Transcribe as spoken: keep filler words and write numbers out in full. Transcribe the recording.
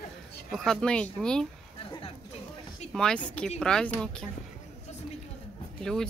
Выходные дни, майские праздники. Люди.